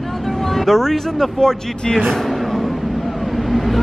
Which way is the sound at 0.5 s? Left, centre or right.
Centre.